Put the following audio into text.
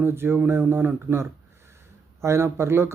జీవమునై ఉన్నాను అంటున్నారు. ఆయన పరలోక.